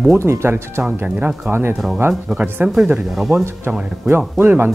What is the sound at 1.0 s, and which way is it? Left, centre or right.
Speech, right.